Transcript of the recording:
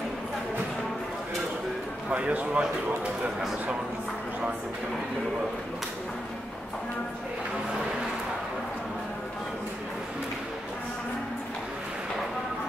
Հա, ես ուղղակի ոտքի եմ, հեսա որ զանգեմ։